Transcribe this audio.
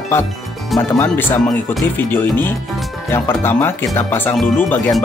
Teman-teman bisa mengikuti video ini. Yang pertama kita pasang dulu bagian